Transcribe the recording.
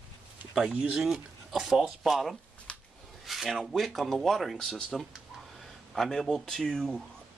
By using a false bottom and a wick on the watering system, I'm able to